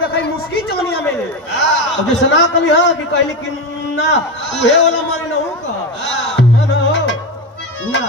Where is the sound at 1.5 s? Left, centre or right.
Left.